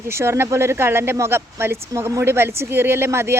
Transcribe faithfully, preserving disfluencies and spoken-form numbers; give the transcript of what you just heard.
കിഷോറിനെ പോലെ ഒരു കള്ളന്റെ മുഖം വലിച്ച് മുഖം മൂടി വലിച്ചു കീറിയല്ലേ മതിയാ.